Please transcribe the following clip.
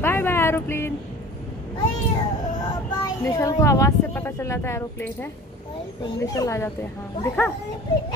Bye bye aeroplane. Nishal को आवाज़ से पता चल जाता है एरोप्लेन है, तो निशल आ जाते हैं। हाँ दिखा।